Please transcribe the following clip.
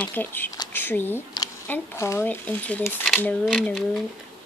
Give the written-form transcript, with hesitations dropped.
Package 3 and pour it into this Neruneru.